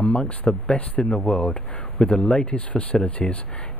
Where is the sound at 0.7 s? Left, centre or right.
Centre; by 3.4 s left.